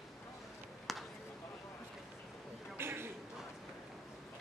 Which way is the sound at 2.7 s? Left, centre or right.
Right.